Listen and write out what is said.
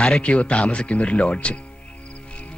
ആരൊക്കെയോ താമസിക്കുന്നൊരു ലോഡ്ജ്.